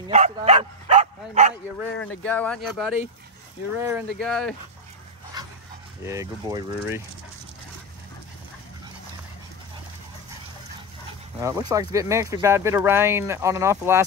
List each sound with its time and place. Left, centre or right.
0.1 s bow-wow: centre
2.2 s speech: centre
6.0 s speech: centre
11.3 s speech: centre